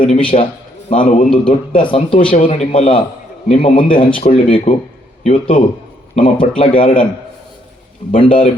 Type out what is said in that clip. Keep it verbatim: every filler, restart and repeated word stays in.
ನಿಮಿಷ ನಾನು ಒಂದು ದೊಡ್ಡ ಸಂತೋಷವನ್ನು ನಿಮ್ಮಲ್ಲ ನಿಮ್ಮ ಮುಂದೆ ಹಂಚಿಕೊಳ್ಳಬೇಕು. ಇವತ್ತು ನಮ್ಮ ಪಟ್ಲ ಗಾರ್ಡನ್ ಭಂಡಾರಿ.